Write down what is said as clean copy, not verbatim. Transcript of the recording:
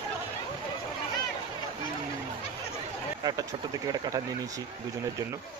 একটা ছোট্ট দিকে একটা কাঁঠাল নিয়ে নিয়েছি দুজনের জন্য।